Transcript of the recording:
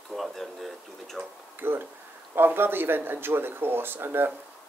Go out there and do the job. Good. Well, I'm glad that you've enjoyed the course, and.